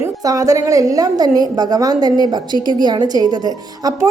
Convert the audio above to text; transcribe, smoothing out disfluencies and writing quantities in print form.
സാധനങ്ങളെല്ലാം തന്നെ ഭഗവാൻ തന്നെ ഭക്ഷിക്കുകയാണ് ചെയ്തത്. അപ്പോൾ